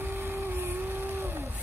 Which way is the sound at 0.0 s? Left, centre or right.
Right.